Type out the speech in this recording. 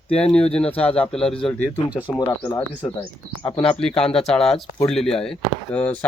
त्या नियोजनाचा आज आपल्याला रिझल्ट हे तुमच्यासमोर आपल्याला दिसत आहे. आपण आपली कांदा चाळा आज फोडलेली आहे. तर.